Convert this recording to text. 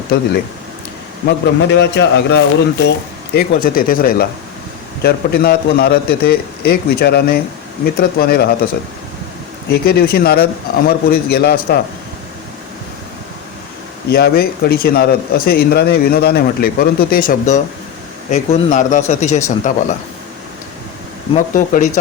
उत्तर दिले. मग ब्रह्मदेवाच्या आग्रहावरून तो एक वर्ष तेथेच राहिला. चरपटीनाथ व नारद तेथे एक विचाराने मित्रत्वाने राहत असत. एके दिवशी नारद अमरपुरीस गेला असता, "यावे कडीचे नारद" असे इंद्राने विनोदाने म्हटले. परंतु ते शब्द ऐकून नारदास अतिशय संताप आला. मग तो कडीचा.